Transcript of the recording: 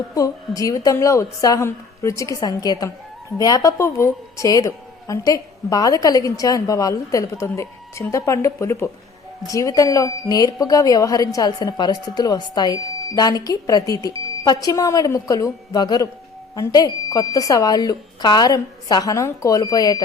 ఉప్పు జీవితంలో ఉత్సాహం, రుచికి సంకేతం. వేప పువ్వు చేదు అంటే బాధ కలిగించే అనుభవాలను తెలుపుతుంది. చింతపండు పులుపు జీవితంలో నేర్పుగా వ్యవహరించాల్సిన పరిస్థితులు వస్తాయి, దానికి ప్రతీతి. పచ్చి మామిడి ముక్కలు వగరు అంటే కొత్త సవాళ్లు. కారం సహనం కోల్పోయేట.